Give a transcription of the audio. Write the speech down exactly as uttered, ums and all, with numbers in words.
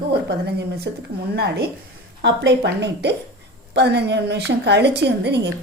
ஒரு பதினஞ்சு நிமிஷத்துக்கு முன்னாடி அப்ளை பண்ணிவிட்டு பதினஞ்சு நிமிஷம் கழித்து வந்து நீங்கள்.